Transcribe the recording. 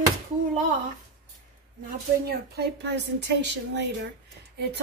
Cool off, and I'll bring you a plate presentation later. It's